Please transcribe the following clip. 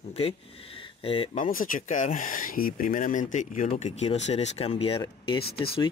Ok, vamos a checar y primeramente yo lo que quiero hacer es cambiar este switch.